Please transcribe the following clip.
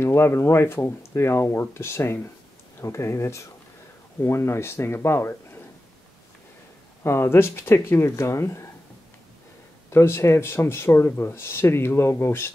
11 rifle, they all work the same. Okay, that's one nice thing about it. This particular gun does have some sort of a city logo.